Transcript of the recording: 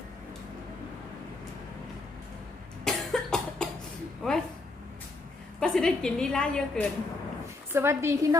โอ้ย ก็สิได้กินลีลาเยอะเกิน สวัสดีพี่น้อง